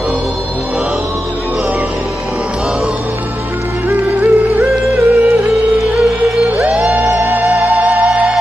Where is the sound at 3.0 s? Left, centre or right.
Right.